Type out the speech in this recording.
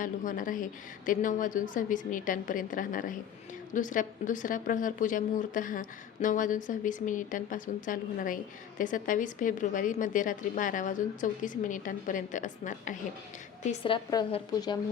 चालू होणार आहे, ते 9 वाजून 26 मिनिटांपर्यंत राहणार आहे. दुसरा दुसरा प्रहर पूजा मुहूर्त हा 9 वाजून 26 मिनिटांपासून चालू होणार आहे, ते 27 फेब्रुवारी मध्यरात्री 12 वाजून 34 मिनिटांपर्यंत असणार आहे. तिसरा प्रहर पूजा.